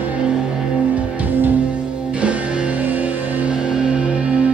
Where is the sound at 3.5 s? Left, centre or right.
Centre.